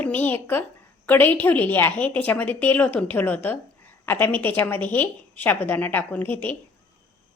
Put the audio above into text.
मी एक कढई ठेवलेली आहे, त्याच्यामध्ये तेल ओतून ठेवलं होतं. आता मी त्याच्यामध्ये हे साबुदाणा टाकून घेते.